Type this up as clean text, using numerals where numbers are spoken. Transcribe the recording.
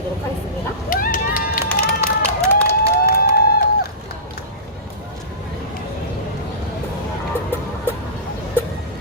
보도록 하겠습니다.